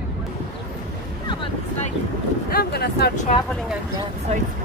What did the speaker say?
Yeah, but it's like, now I'm gonna start traveling again, so it's